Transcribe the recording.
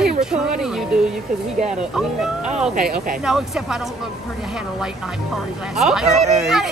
Recording you, do you? Because we gotta. Oh, okay. No, except I don't look pretty. I had a late night party last night.